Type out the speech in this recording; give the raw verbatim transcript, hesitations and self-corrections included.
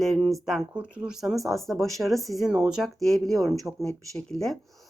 Kurtulursanız aslında başarı sizin olacak diyebiliyorum çok net bir şekilde.